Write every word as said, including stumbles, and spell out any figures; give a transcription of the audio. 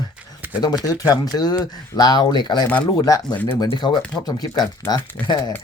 เดี๋ยวต้องไปซื้อ tram ซื้อราวเหล็กอะไรมารูดละเหมือนเหมือนที่เขาแบบชอบทำคลิปกันนะ